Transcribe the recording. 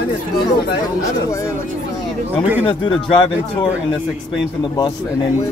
And we can just do the driving tour and just explain from the bus and then.